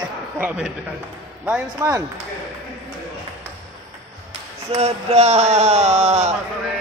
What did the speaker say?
Medan. Bang Usman. Sedap.